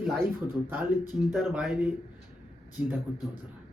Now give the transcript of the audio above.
Life হতো তাহলে চিন্তার বাইরে চিন্তা করতে হতো না।